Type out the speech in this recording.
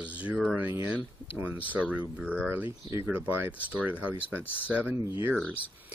Zeroing in on Saroo Brierley, eager to buy the story of how he spent 7 years